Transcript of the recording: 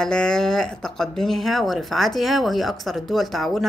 على تقدمها ورفعتها، وهي أكثر الدول تعاونا.